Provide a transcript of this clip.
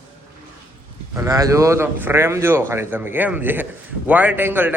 અને આ જુઓ તો ફ્રેમ જુઓ ખાલી તમે, કેમ છે, વ્હાઇટ એંગલ.